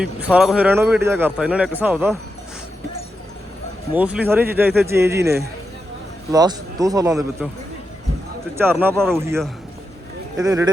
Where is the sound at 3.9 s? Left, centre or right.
Centre.